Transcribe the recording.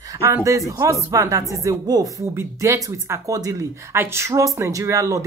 And the husband that is a wolf will be dealt with accordingly. I trust Nigeria law.